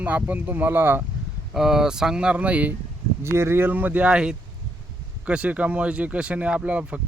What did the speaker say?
आपण तुम्हाला सांगणार नाही. जे रिअलमध्ये आहेत, कसे कमवायचे कसे नाही, आपल्याला फक्त.